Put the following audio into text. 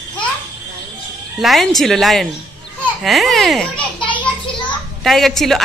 Lion ছিল, lion. হ্যাঁ, tiger ছিল।